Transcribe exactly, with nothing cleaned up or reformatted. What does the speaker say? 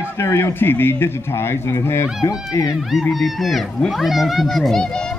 Stereo T V digitized, and it has built-in D V D player with remote control.